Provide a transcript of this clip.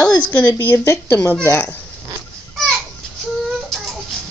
Bella's going to be a victim of that.